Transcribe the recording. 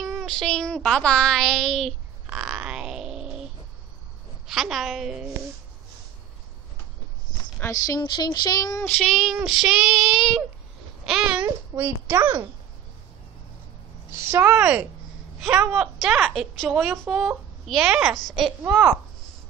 Sing, bye bye. Hi. Hello. I sing, sing, sing, sing, sing. And we done. So, how was that? It's joyful? Yes, it was.